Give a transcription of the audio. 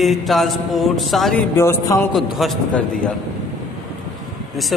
Transport, सारी व्यवस्थाओं को ध्वस्त कर दिया। जैसे।